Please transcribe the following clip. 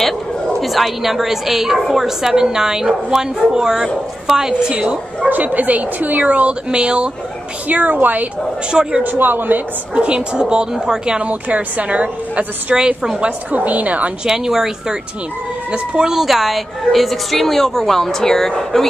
Chip. His ID number is A4791452. Chip is a 2-year-old male, pure white, short-haired Chihuahua mix. He came to the Baldwin Park Animal Care Center as a stray from West Covina on January 13th. And this poor little guy is extremely overwhelmed here, and we